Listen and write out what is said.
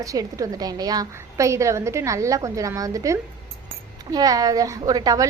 அரைச்சி எடுத்துகிட்டு வந்துட்டேன் இல்லையா? இப்போ இதில் வந்துட்டு நல்லா கொஞ்சம் நம்ம வந்துட்டு ஒரு டவல்.